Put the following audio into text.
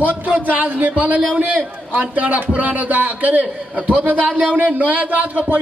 थोत्रो जहाज नेपालमा ल्याउने अनि त्यहाँबाट पुरानो जहाज के अरे थोत्रो जहाज ल्याउने, नयाँ जहाजको पैसा।